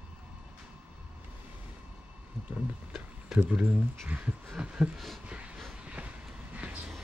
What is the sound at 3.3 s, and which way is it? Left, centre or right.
Speech, centre.